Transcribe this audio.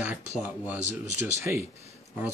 Plot was. It was just, hey, Arnold